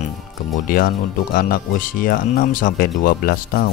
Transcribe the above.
Kemudian untuk anak usia 6-12 tahun.